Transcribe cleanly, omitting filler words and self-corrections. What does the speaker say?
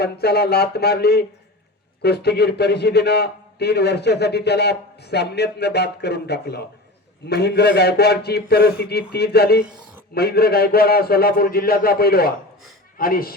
पंचाला लात मारली. कुस्तीगीर परिषदेनं 3 वर्षासाठी त्याला सामन्यातनं बाद करून टाकलं. महेंद्र गायकवाडची परिस्थिती तीच झाली. महेंद्र गायकवाड हा सोलापूर जिल्ह्याचा पैलवान आणि.